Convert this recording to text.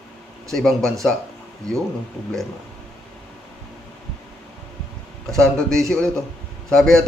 Sa ibang bansa. Yun ang problema. Cassandra Daisy ulit, oh. Sabi.